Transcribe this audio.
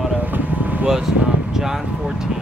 Thought of was John 14.